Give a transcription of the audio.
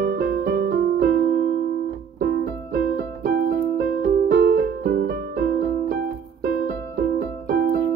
(no speech)